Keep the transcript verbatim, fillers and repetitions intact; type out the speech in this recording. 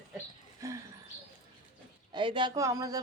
এই দেখো আমরা।